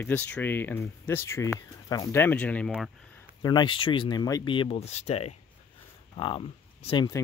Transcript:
Like this tree and this tree, if I don't damage it anymore, they're nice trees and they might be able to stay. Same thing.